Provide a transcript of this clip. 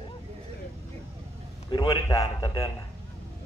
Pi rwodi cani cadenna.